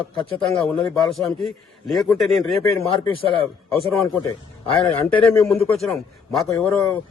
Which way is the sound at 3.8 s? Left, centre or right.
Centre.